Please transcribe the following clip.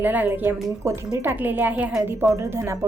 लागला की यामध्ये मी कोथिंबीर टाकलेली आहे, हळदी पावडर, धना पावडर.